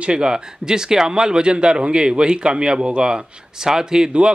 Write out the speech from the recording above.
पूछेगा। जिसके अमाल वजनदार होंगे वही कामयाब होगा। साथ ही दुआ।